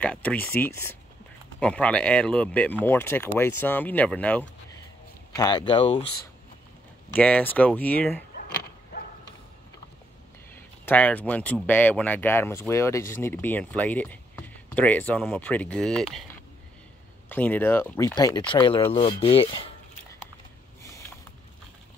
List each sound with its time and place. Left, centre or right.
0.0 s speech: centre
7.2 s speech: centre
10.9 s speech: centre